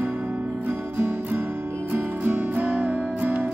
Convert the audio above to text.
Never let you go.